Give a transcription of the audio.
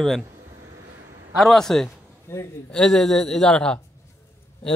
নেবেন। আরও আছে, এই যে এই যে এই যে আরেকটা।